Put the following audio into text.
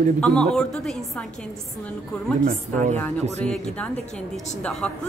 Ama orada da insan kendi sınırını korumak ister. Doğru, yani kesinlikle. Oraya giden de kendi içinde haklı.